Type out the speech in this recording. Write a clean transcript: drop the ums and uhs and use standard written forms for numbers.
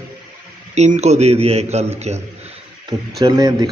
इनको दे दिया है कल क्या। तो चलें।